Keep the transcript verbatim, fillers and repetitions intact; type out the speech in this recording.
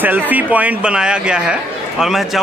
Selfie point बनाया गया है और मैं चाहूँ।